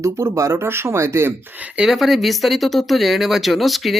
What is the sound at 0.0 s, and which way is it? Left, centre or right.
Speech, right.